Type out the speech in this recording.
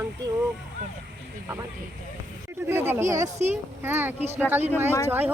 শান্তি হোক। আবার দেখিয়ে এসছি। হ্যাঁ, কৃষ্ণকালী মায়ের জয়।